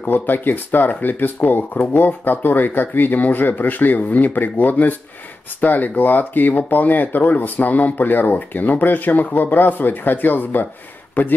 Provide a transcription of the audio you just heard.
Вот таких старых лепестковых кругов, которые, как видим, уже пришли в непригодность, стали гладкие и выполняют роль в основном полировки. Но прежде чем их выбрасывать, хотелось бы поделиться.